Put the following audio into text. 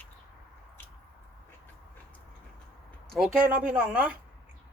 โอเคเนาะพี่น้องเนาะ